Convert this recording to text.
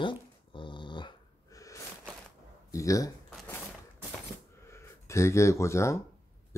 이게 대게고장.